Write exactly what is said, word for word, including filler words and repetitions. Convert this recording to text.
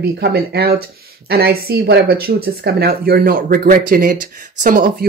Be coming out. And I see whatever truth is coming out, you're not regretting it. Some of you